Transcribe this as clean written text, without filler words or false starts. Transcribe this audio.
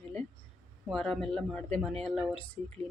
ಮೇಲೆ ವಾರಮೆಲ್ಲ ಮಾಡಿದೆ, ಮನೆಯೆಲ್ಲ ಒರೆಸಿ ಕ್ಲೀನ್.